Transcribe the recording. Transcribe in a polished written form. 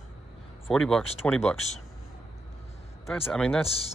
40 bucks, 20 bucks. That's, I mean, that's